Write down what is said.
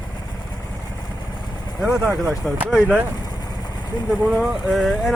Evet arkadaşlar, böyle. Şimdi bunu en